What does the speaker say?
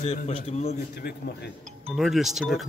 Почти многие Тебекмахи. Многие из Тебек.